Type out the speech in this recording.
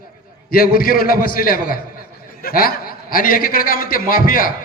जे उदगीर रोडला बसलेले आहे बघा. हा, आणि एकीकडे काय म्हणते माफिया.